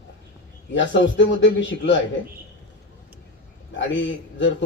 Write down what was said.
या संस्थेमध्ये मी शिकलो आहे आणि जर.